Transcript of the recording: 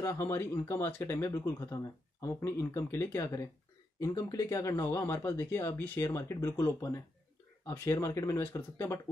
हमारी इनकम आज के टाइम में बिल्कुल ख़त्म है। हम अपनी इनकम के लिए क्या करें? इनकम के लिए क्या करना होगा हमारे पास? देखिए अभी शेयर मार्केट बिल्कुल ओपन है, आप शेयर मार्केट में इन्वेस्ट कर सकते हैं, बट।